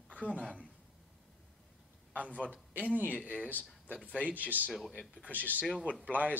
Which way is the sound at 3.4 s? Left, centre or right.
Right.